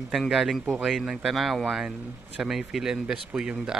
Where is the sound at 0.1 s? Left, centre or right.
Centre.